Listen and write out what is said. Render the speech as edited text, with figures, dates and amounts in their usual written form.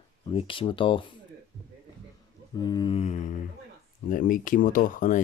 Mikimoto. Mikimoto con này.